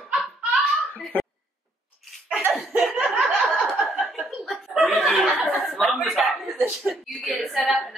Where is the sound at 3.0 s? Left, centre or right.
Centre.